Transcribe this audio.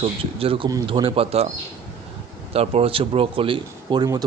সবজি যেরকম ধনেপাতা, তারপর হচ্ছে ব্রকলি, পরিমিত।